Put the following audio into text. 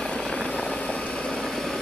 (no speech)